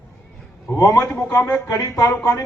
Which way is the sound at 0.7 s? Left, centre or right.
Left.